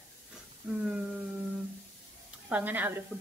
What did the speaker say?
അപ്പം അങ്ങനെ അവർ ഫുഡ്.